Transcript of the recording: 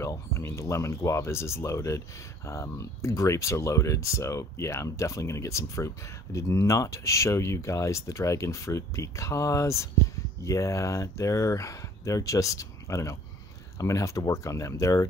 I mean, the lemon guavas is loaded. The grapes are loaded. So yeah, I'm definitely going to get some fruit. I did not show you guys the dragon fruit because, yeah, they're just, I don't know. I'm going to have to work on them. They're